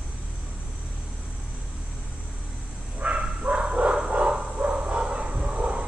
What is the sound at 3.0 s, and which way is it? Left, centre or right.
Bow-wow, right.